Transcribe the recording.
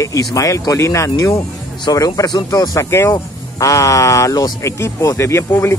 Ismael Colina New sobre un presunto saqueo a los equipos de bien público.